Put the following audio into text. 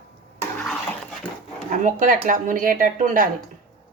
ఆ ముక్కలు అట్లా మునిగేటట్టు ఉండాలి.